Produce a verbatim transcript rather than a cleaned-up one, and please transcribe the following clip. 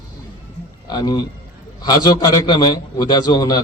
आणि हा जो कार्यक्रम आहे उद्या जो होणार.